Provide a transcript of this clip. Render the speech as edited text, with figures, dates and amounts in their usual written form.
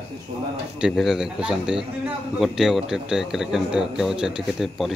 ଟିଭିରେ ଦେଖୁଛନ୍ତି ଗୋଟିଏ ଗୋଟିଏ ଟେକ୍ରେ କେମିତି ଓକେ ହେଉଛି। ଏଠି କେତେ।